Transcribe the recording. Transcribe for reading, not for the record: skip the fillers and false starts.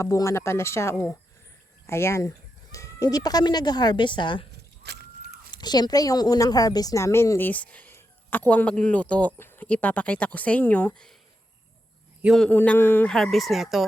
Bunga na pala siya, oh. Ayan. Hindi pa kami nag-harvest, ha. Siyempre, yung unang harvest namin is ako ang magluluto. Ipapakita ko sa inyo yung unang harvest nito.